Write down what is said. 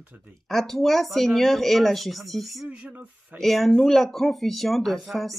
À toi, Seigneur, est la justice, et à nous la confusion de face.